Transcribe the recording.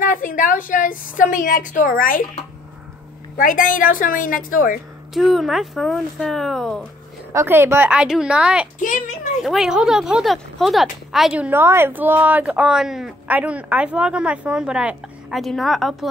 Nothing. That was just somebody next door, right? Right, Danny? That was somebody next door. Dude, my phone fell. Okay, but I do not. Give me my. Wait, hold up, hold up, hold up. I do not vlog on. I don't. I vlog on my phone, but I do not upload.